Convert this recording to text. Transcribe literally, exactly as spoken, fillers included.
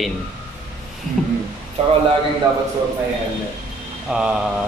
Mm-hmm. Tsaka laging dapat suot na yung helmet. Ah.